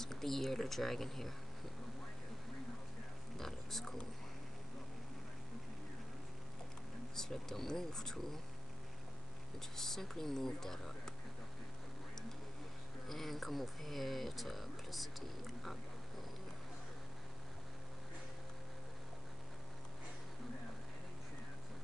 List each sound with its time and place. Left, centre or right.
0.0 s speech: centre
3.3 s oink: centre
7.2 s speech: centre
9.6 s speech: centre
13.1 s speech: centre